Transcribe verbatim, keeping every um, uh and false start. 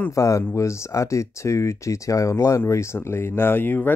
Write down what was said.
Van was added to G T A Online recently. Now you read